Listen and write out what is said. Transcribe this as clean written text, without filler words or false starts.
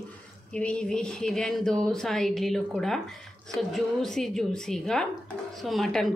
ఇవి ఇవి ఈవెన్ దోశ ఇడ్లీలో కూడా సో జ్యూసీ జ్యూసీగా సో మటన్.